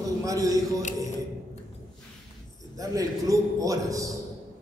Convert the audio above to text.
Mario dijo, darle al club horas.